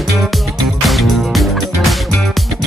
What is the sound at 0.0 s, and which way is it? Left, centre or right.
Music, centre.